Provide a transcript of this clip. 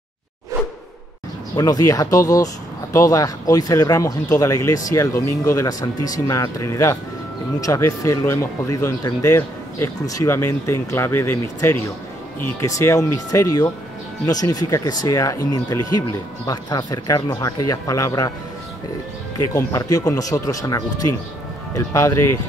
Buenos días a todos, a todas. Hoy celebramos en toda la Iglesia el Domingo de la Santísima Trinidad. Y muchas veces lo hemos podido entender exclusivamente en clave de misterio. Y que sea un misterio no significa que sea ininteligible. Basta acercarnos a aquellas palabras que compartió con nosotros San Agustín. El Padre